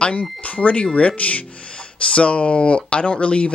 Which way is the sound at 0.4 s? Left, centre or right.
Left.